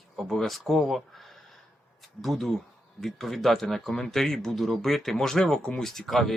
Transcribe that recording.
Обов'язково буду відповідати на коментарі, буду робити. Можливо, комусь цікаві.